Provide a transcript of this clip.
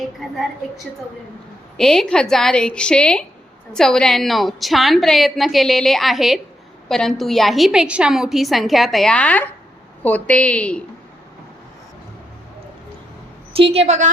1194. 1194. छान प्रयत्न केलेले आहेत, परंतु याही पेक्षा मोठी संख्या तयार होते. ठीक आहे बघा.